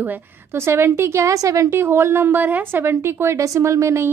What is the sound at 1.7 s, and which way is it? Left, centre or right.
A woman's voice, right.